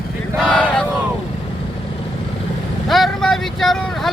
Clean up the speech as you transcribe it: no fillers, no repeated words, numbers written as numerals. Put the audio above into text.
धर्म विचारून.